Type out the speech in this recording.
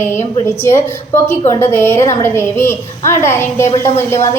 പിടിച്ച് പൊക്കിക്കൊണ്ട് നേരെ നമ്മുടെ രവി ആ ഡൈനിങ് ടേബിളിന്റെ മുന്നിൽ വന്ന്.